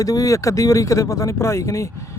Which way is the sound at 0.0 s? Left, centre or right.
Left.